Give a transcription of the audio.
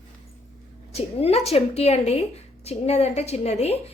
చిన్న చెంకి అండి, చిన్నదంటే చిన్నది.